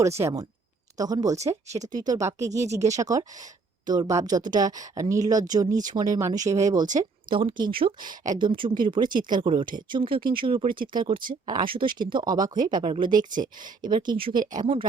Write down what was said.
করেছে এমন? তখন বলছে, সেটা তুই তোর বাপকে গিয়ে জিজ্ঞাসা কর, তোর বাপ যতটা নির্লজ্জ নিচ মনের মানুষ, এভাবে বলছে। তখন কিংশুক একদম চুমকির উপরে চিৎকার করে ওঠে। চুমকিও কিংশুকের উপরে চিৎকার করছে, আর আশুতোষ কিন্তু অবাক হয়ে ব্যাপারগুলো দেখছে। এবার কিংশুকের এমন